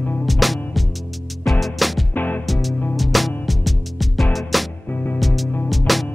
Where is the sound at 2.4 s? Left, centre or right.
Centre.